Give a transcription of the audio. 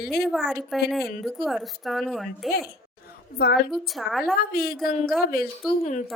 వెళ్ళే వారిపైన ఎందుకు అరుస్తాను అంటే, వాళ్ళు చాలా వేగంగా వెళ్తూ ఉంటారు.